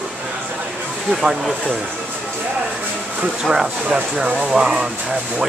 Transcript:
See if I can get the cooks rousted up here in a little while and have them wait.